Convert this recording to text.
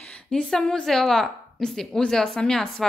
Nisam uzela, mislim, uzela sam ja sva.